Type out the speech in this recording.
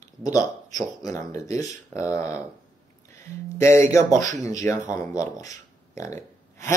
Bu da çox önəmlidir. Dəqiqə başı inciyən xanımlar var. Yəni hər